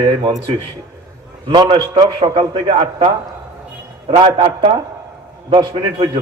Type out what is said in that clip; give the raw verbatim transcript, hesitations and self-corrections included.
এই মঞ্চে non stop সকাল থেকে আটটা, রাত আটটা দশ মিনিট পর্যন্ত।